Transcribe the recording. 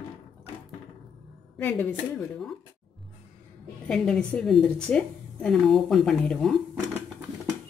2 whistle விடுவோம். 2 whistle வந்துருச்சு. இதை நம்ம ஓப்பன் பண்ணிவிடுவோம்.